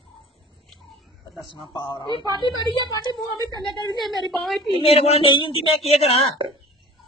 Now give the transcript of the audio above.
दस्सना पावर। एह् पार्टी बड़ी ऐ, पार्टी मूंह भी थल्ले करी दे, मेरी बांह् पीड़। मेरे कोला नेईं होंदी, में केह् करां?